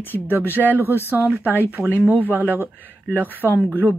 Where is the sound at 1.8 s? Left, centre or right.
Centre.